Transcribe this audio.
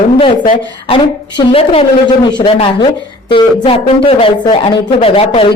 घ्यायचंय आणि शिल्लक राहिलेले जे मिश्रण आहे ते झाकून ठेवायचं. आणि इथे बघा, पळी.